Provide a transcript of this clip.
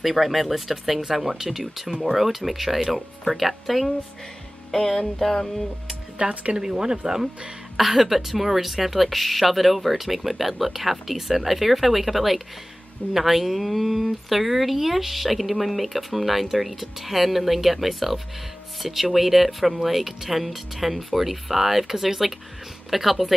Write my list of things I want to do tomorrow to make sure I don't forget things, and that's gonna be one of them. But tomorrow we're just gonna have to like shove it over to make my bed look half decent. I figure if I wake up at like 9:30-ish, I can do my makeup from 9:30 to 10 and then get myself situated from like 10 to 10:45, because there's like a couple things.